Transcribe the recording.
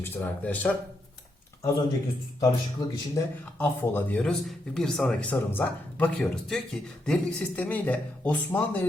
Arkadaşlar. Az önceki karışıklık için de affola diyoruz ve bir sonraki sorumuza bakıyoruz. Diyor ki dirlik sistemi ile Osmanlı